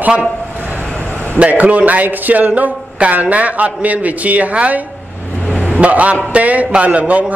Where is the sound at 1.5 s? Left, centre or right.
Right.